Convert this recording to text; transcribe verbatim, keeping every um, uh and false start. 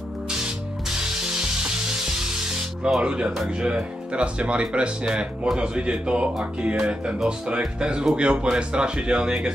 No ľudia, takže teraz ste mali presne možnosť vidieť to, aký je ten dostrek. Ten zvuk je úplne strašidelný, keď